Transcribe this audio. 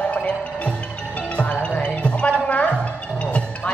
คนเนี้ย มาแล้วไง เขามาทางน้ำ โอ้โหมา